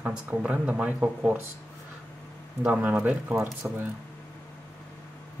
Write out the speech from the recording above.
Американского бренда Michael Kors. Данная модель кварцевая.